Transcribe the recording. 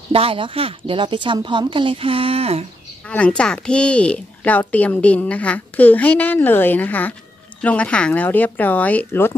ได้แล้วค่ะ เดี๋ยวเราไปชำพร้อมกันเลยค่ะ หลังจากที่เราเตรียมดินนะคะ คือให้แน่นเลยนะคะ ลงกระถางแล้วเรียบร้อยรด